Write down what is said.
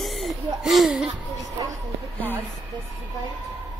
Because this is about.